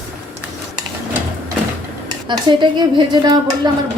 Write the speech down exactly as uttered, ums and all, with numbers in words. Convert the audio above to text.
আচ্ছা, এটাকে ভেজে নেওয়া বললে আমার।